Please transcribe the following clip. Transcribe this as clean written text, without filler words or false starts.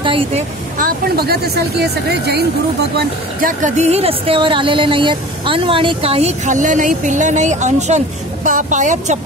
इथे आपण बघत असाल की हे सगळे जैन गुरु भगवान ज्या कधीही रस्त्यावर आलेले नाही आहेत, अनवाणी, काही खाल्लं नाही, पिल्लं नाही, अनशन, पायात चप्पल.